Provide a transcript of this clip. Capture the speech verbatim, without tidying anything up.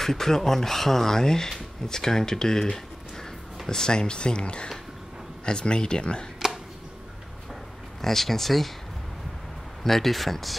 If we put it on high, it's going to do the same thing as medium. As you can see, no difference.